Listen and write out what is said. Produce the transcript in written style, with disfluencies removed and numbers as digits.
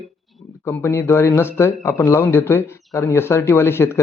कंपनीद्वारे नसतं आहे, आपण लावून देतो आहे, कारण SRTवाले शेतकरी.